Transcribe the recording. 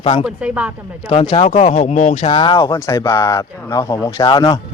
ฟัง เปิ้นใส่บาตรทำไมเจ้า ตอนเช้าก็6 โมงเช้าเพิ่นใส่บาตรเนาะ6 โมงเช้าเนาะ